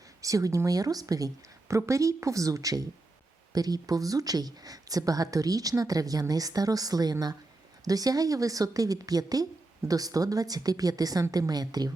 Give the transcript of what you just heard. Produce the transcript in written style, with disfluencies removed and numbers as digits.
Сьогодні моя розповідь про пирій повзучий. Пирій повзучий – це багаторічна трав'яниста рослина, досягає висоти від 5 до 125 см.